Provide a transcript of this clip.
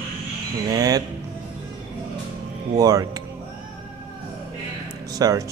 Network. Search.